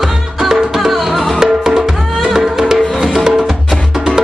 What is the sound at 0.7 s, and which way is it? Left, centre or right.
Music, centre.